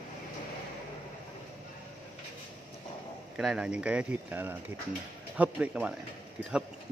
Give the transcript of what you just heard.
Cái này là những cái thịt là thịt hấp đấy các bạn ạ, thịt hấp.